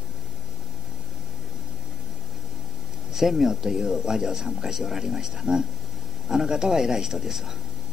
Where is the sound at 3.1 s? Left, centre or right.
Centre.